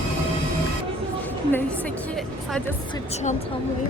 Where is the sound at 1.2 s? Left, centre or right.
Centre.